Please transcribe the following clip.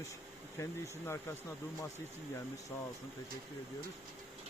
Kendi işinin arkasında durması için gelmiş, sağ olsun, teşekkür ediyoruz.